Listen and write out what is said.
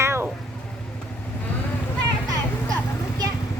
ว แม่แต่เพิ่งกลับมาเมื่อกี้